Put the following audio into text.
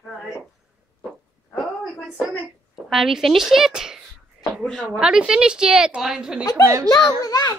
Right. Oh, you're going swimming. Are we finished yet? I wouldn't know what Are we finished yet? Find when you come out. No, that.